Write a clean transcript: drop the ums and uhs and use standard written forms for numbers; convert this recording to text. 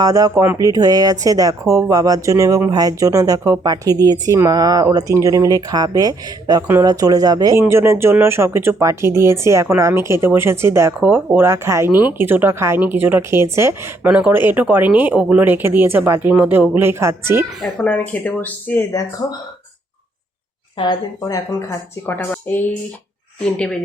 খাওয়া দাওয়া কমপ্লিট হয়ে গেছে। দেখো বাবার জন্য এবং ভাইয়ের জন্য দেখো পাঠিয়ে দিয়েছি। মা ওরা তিনজনে মিলে খাবে, এখন ওরা চলে যাবে। তিনজনের জন্য সবকিছু পাঠিয়ে দিয়েছি। এখন আমি খেতে বসেছি। দেখো ওরা খায়নি, কিছুটা খায়নি, কিছুটা খেয়েছে, মনে করো এটো করেনি, ওগুলো রেখে দিয়েছে বাটির মধ্যে, ওগুলোই খাচ্ছি। এখন আমি খেতে বসছি। এই দেখো সারাদিন পরে এখন খাচ্ছি। কটা, এই 3টে বেজে।